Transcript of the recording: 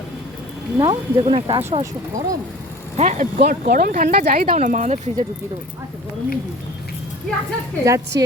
নাও যে কোনো একটা, আসো আসো। গরম? হ্যাঁ, গরম ঠান্ডা যাই দাও না, মা আমাদের ফ্রিজে ঢুকিয়ে দেবো। যাচ্ছি।